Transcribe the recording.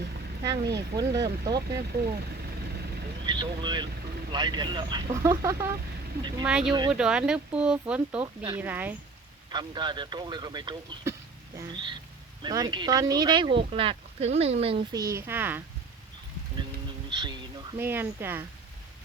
ทางนี้ฝนเริ่มตกนะปู่ ไม่ตกเลยหลายเดือนแล้ว มาอยู่อุดรเด้อปู่ฝนตกดีหลาย ทำท่าจะตกเลยก็ไม่ตก จ้ะ ตอนนี้ได้หกหลักถึง114ค่ะ 114เนาะ แม่นจ้ะ